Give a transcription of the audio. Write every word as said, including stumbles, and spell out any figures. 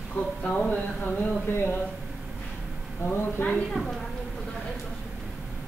خب، تمام؟ همه okay هست؟ همه okay؟ من دیدم با بقیه کدا اجرا شد.